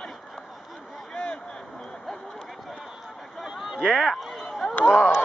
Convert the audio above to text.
Yeah. Oh.